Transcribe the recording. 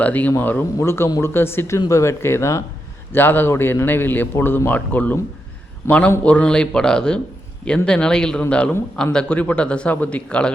அதிகமாக வரும். முழுக்க முழுக்க சிற்றின்ப வேட்கை தான் ஜாதகருடைய நினைவில் எப்பொழுதும் ஆட்கொள்ளும். மனம் ஒரு நிலைப்படாது. எந்த நிலையில் இருந்தாலும் அந்த குறிப்பிட்ட தசாபுத்தி.